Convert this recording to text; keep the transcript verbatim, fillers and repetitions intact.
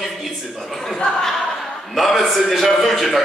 Piwnicy, no. Nawet sobie nie żartujcie tak.